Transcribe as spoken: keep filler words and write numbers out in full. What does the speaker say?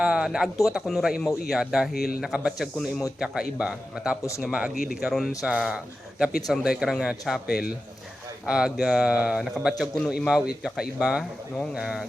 Uh, naagtuot ako nura imaw iya dahil nakabatyag kuno imaw it kakaiba matapos nga maagi di karon sa dapit sa rondaya kara nga chapel. Ag uh, nakabatyag kuno imaw it kakaiba, no, nga.